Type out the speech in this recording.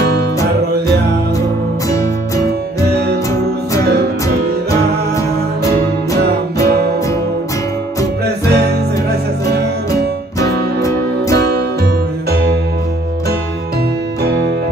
Está rodeado de tu santidad y amor. Tu presencia, gracias, Señor.